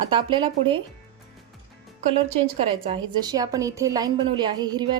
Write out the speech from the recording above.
आता आपल्याला पुढे कलर चेंज करायचा आहे. जशी आपण इथे लाईन बनवली आहे हिरव्या.